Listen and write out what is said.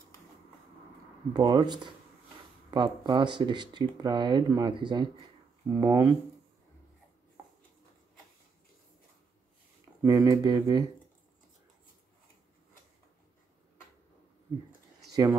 Birth, पापा, सृष्टि, pride, माथि चाहिँ मम, मेमे, बेबे, सेमा।